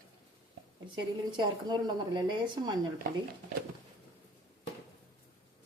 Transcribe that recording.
എരിശ്ശേരിയിൽ ചേർക്കുന്നവരുണ്ടോന്നറിയില്ല. ലേശം മഞ്ഞൾപ്പൊടി.